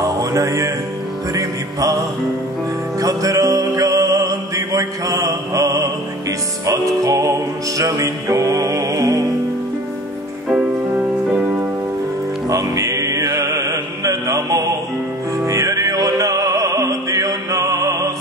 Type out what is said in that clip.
A ona je prilipa, kao draga divojka, i svatko želi nju. A mi je ne damo, jer je ona dio nas.